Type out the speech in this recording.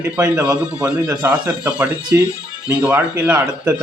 கண்டிப்பாக இந்த வகுப்புக்கு வந்து இந்த சாஸ்திரத்தை படித்து நீங்கள் வாழ்க்கையில் அடுத்த